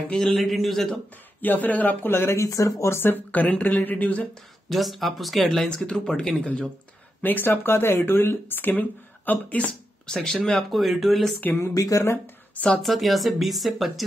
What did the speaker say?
Banking related news है तो, या फिर अगर आपको लग रहा है कि सिर्फ और सिर्फ current related news है, जस्ट आप उसके हेडलाइंस के थ्रू पढ़ के निकल जाओ। नेक्स्ट आपका आता है एडिटोरियल स्किमिंग। अब इस सेक्शन में आपको एडिटोरियल स्किमिंग भी करना है, साथ साथ यहाँ से 20 से 25।